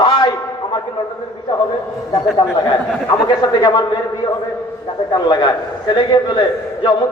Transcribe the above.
ভাই, আমার কি লন্ডনের ভিসা হবে? গাছে কান লাগায়। আমাকে সাথে কি আমার মেয়ের বিয়ে হবে? গাছে কান লাগায়। ছেলে গিয়ে বলে যে অমুক।